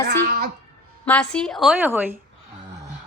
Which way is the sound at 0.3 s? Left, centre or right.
Right.